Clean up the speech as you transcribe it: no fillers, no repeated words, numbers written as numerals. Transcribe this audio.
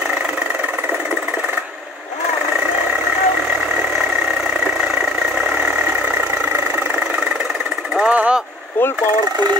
हाँ, full powerful.